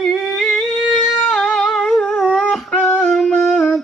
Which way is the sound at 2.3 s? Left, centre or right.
Centre.